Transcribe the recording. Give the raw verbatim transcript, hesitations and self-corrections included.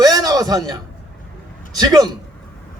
왜 나와서 하냐? 지금.